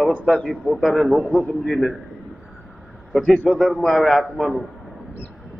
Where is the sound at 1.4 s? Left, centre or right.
Left.